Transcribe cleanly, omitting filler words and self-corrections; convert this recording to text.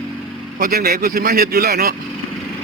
เพราะจังได๋กูสิมาเฮ็ดอยู่แล้วเนาะ